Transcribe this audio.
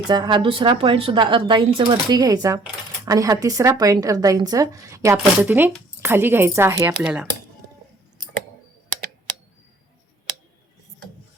हा दुसरा पॉईंटसुद्धा अर्धा इंच वरती घ्यायचा आणि हा तिसरा पॉईंट अर्धा इंच या पद्धतीने खाली घ्यायचा आहे आपल्याला.